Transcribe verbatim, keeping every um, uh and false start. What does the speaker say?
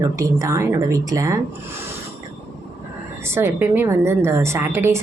Routine தான் என்னோடய வீட்டில். ஸோ எப்பயுமே வந்து இந்த சாட்டர்டே.